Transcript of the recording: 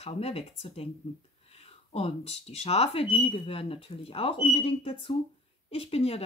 Kaum mehr wegzudenken. Und die Schafe, die gehören natürlich auch unbedingt dazu. Ich bin ja